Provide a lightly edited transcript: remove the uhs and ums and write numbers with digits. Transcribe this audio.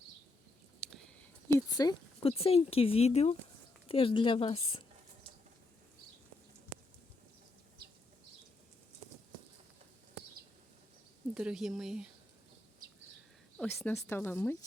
І це куценьке відео теж для вас. Дорогі мої, ось настала мить.